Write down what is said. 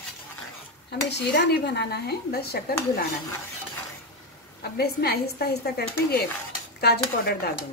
हमें शीरा नहीं बनाना है, बस शक्कर घुलाना है। अब मैं इसमें आहिस्ता आहिस्ता करके ये काजू पाउडर डाल दूँगी।